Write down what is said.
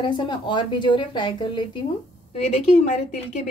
तरह से मैं और बिजोरे फ्राई कर लेती हूँ। तो ये देखिए हमारे तिल के